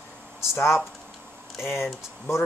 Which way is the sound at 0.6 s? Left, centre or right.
Left.